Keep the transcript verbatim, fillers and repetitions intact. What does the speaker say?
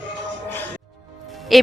এ।